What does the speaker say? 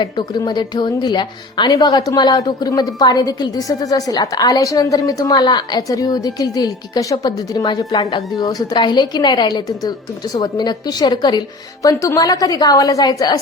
टोकरीमध्ये ठेवून दिल्या आणि बघा, तुम्हाला टोकरीमध्ये पाणी देखील दिसतच असेल. आता आल्याच्या नंतर मी तुम्हाला याचा रिव्ह्यू देखील देईल की कशा पद्धतीने माझे प्लांट अगदी व्यवस्थित राहिले की नाही राहिले, ते तुमच्यासोबत मी नक्की शेअर करील. पण तुम्हाला कधी गावाला जायचं.